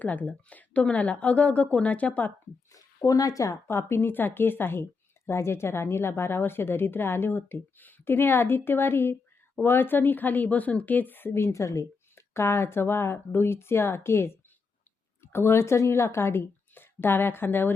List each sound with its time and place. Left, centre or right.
0.0 s speech: left
2.7 s a woman's voice: left